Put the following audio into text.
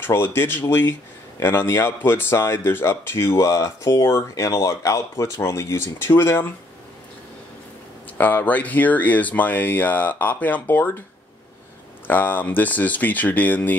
Control it digitally, and on the output side there's up to 4 analog outputs. We're only using 2 of them. Right here is my OpAmp board. This is featured in the